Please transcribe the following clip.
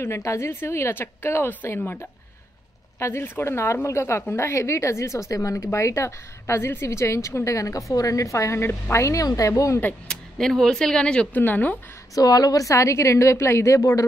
చూడండి, టజిల్స్ ఇలా చక్కగా వస్తాయి అన్నమాట. టజిల్స్ కూడా నార్మల్గా కాకుండా హెవీ టజిల్స్ వస్తాయి మనకి. బయట టజిల్స్ ఇవి చేయించుకుంటే కనుక 400 500 పైనే ఉంటాయి, అబోవ్ ఉంటాయి. నేను హోల్సేల్గానే చెప్తున్నాను. So all over శారీకి రెండు వైపులా ఇదే బోర్డర్.